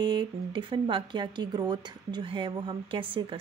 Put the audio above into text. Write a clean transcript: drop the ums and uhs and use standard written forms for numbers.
डिफनबाकिया की ग्रोथ जो है वो हम कैसे कर।